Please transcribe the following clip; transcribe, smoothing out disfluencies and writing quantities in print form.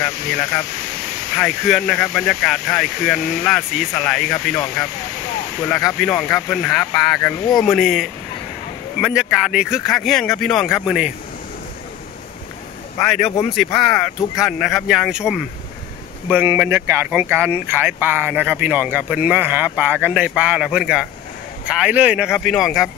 ครับนี่แหละครับ ท้ายเขื่อนนะครับ บรรยากาศท้ายเขื่อนราศีสไลยครับพี่น้องครับ เพิ่นละครับพี่น้องครับเพิ่นหาปลากันโอ้มื้อนี้ บรรยากาศนี่คึกคักแห้งครับพี่น้องครับมื้อนี้ ไปเดี๋ยวผมสิพาทุกท่านนะครับยางชม เบิ่งบรรยากาศของการขายปลานะครับ พี่น้องครับเพิ่นมาหาปลากันได้ปลาแล้วเพิ่นก็ ขายเลยนะครับ พี่น้องครับ